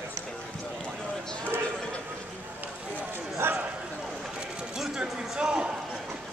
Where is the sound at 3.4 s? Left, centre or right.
Right.